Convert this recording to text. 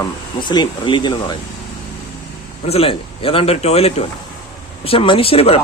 മുസ്ലിം religion എന്ന് പറയുന്നത്. മനസ്സിലായില്ലേ? ഏതാണ്ട് ഒരു ടോയ്ലറ്റ് പോലെ. പക്ഷെ മനുഷ്യർ കുഴപ്പം.